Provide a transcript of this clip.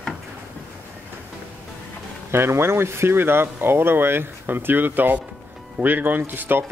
And when we fill it up all the way until the top, we're going to stop.